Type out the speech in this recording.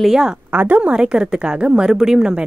இல்லையா, அதை மறைக்கிறதுக்காக மறுபடியும் நம்ம